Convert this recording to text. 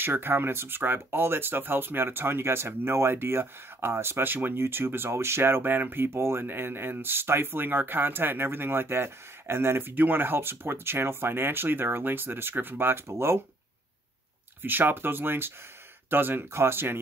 Share, comment, and subscribe. All that stuff helps me out a ton. You guys have no idea, especially when YouTube is always shadowbanning people and stifling our content and everything like that. And then if you do want to help support the channel financially, there are links in the description box below. If you shop with those links, doesn't cost you any